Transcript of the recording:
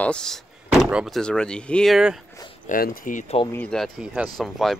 Robert is already here, and he told me that he has some